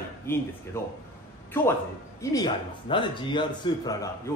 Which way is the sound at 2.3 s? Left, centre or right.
Centre.